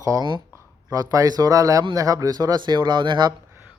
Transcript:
ของหลอดไฟ solar lamp นะครับ หรือโซลาร์เซลล์เรานะครับ